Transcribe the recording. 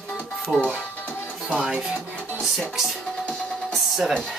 4, 5, 6, 7.